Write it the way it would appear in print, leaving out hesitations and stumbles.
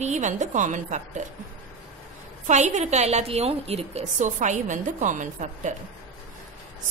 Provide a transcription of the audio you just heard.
3 வந்து common factor. 5 இருக்கா எல்லாத்துலேயும்? இருக்கு. ஸோ 5 வந்து காமன் ஃபேக்டர்.